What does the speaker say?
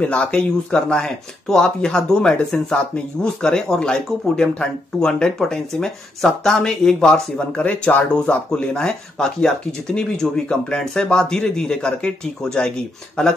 मिला के यूज करना है। तो आप यह दो मेडिसिन साथ में यूज करें और लाइकोपोडियम 200 पोटेंसी में सप्ताह में एक बार सेवन करें। 4 डोज आपको लेना है। बाकी आपकी जितनी भी जो भी कंप्लेंट्स है बात धीरे धीरे करके ठीक हो जाएगी। अलग।